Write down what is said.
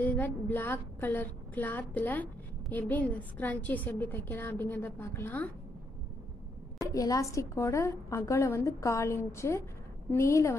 Velvet black colour கிளாத்தில் எப்படி இந்த ஸ்க்ரன்ச்சீஸ் எப்படி தைக்கலாம் அப்படிங்கிறத பார்க்கலாம். எலாஸ்டிக்கோட அகலம் வந்து 1/4 இன்ச்சு, நீளம்.